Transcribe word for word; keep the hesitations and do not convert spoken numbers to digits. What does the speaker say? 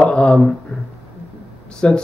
Um, since